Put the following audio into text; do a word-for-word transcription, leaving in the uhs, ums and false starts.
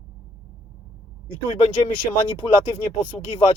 I tu będziemy się manipulatywnie posługiwać.